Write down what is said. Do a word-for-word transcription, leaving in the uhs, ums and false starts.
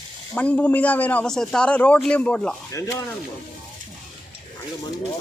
மண் பூமி தான் வேணும் அவசியம். தர ரோட்லேயும் போடலாம். எங்கே வேணாலும் போகலாம். அங்கே மண்.